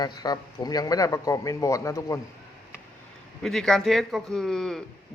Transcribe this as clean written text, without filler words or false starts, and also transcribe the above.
นะครับ ผมยังไม่ได้ประกอบเมนบอร์ดนะทุกคน วิธีการ test ก็คือ